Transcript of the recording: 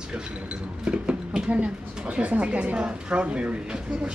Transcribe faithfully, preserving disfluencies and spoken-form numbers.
好漂亮，确实好漂亮。 Proud Mary.